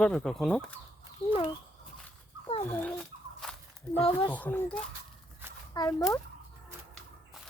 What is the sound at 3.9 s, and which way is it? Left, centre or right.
Speech, left.